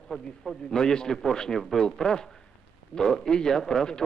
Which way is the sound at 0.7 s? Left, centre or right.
Centre.